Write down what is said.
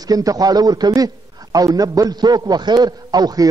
مسکین ته خواړه ورکوي او نه بل څوک و خیر او.